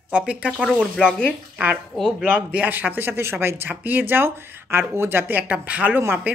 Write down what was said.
অপেক্ষা করো ওর ব্লগের, আর ও ব্লগ দেওয়ার সাথে সাথে সবাই ঝাঁপিয়ে যাও, আর ও যাতে একটা ভালো মাপের।